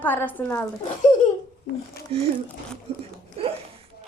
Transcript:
Parasını aldık.